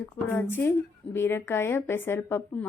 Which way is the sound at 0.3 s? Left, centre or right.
Centre.